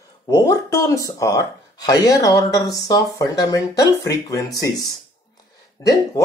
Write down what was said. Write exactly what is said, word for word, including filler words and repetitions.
Overtones are higher orders of fundamental frequencies. Then